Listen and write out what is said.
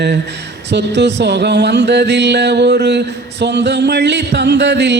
சொத்து சோகம் வந்ததில்லை, ஒரு சொந்தமள்ளி தந்ததில்லை.